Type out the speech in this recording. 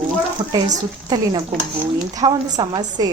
ಹೊಟ್ಟೆಯ ಸುತ್ತಲಿನ ಕೊಬ್ಬು, ಇಂಥ ಒಂದು ಸಮಸ್ಯೆ.